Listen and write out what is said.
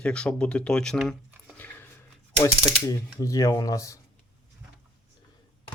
Якщо бути точним. Ось такий є у нас.